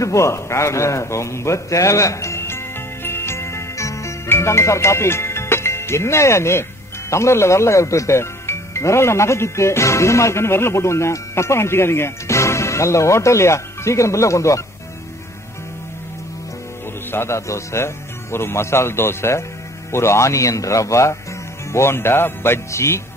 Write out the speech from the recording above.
போ. ரொம்ப தேவை. இந்தாங்க சார் காபி. என்னய்யா நீ டம்ளர்ல விரல விட்டுட்டு? விரல்ல நகை சுத்து இருமா இருக்குன்னு விரல போட்டு வந்தேன், தப்பா நினைச்சுக்காதீங்க. நல்ல ஹோட்டல்யா, சீக்கிரம் பில்ல கொண்டு வா. ஒரு சாதா தோசை, ஒரு மசால் தோசை, ஒரு ஆனியன் ரவா, போண்டா, பஜ்ஜி.